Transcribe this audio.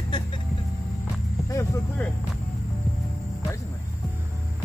Hey, I'm still clearing. Surprisingly.